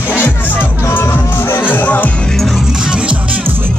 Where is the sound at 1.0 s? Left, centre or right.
Left.